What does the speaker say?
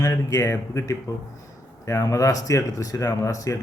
അങ്ങനെ ഒരു ഗ്യാപ്പ് കിട്ടിയപ്പോൾ രാമദാസ് തിയേറ്ററിൽ, തൃശ്ശൂർ രാമദാസ് തിയേറ്ററിൽ.